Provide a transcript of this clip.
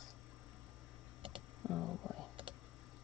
Oh boy.